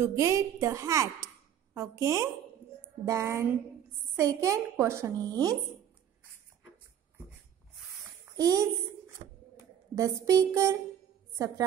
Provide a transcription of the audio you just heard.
To get the hat. Okay. Then second question is, is the speaker surprised?